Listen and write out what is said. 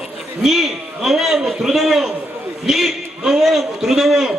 Ні новому трудовому! Ні новому трудовому!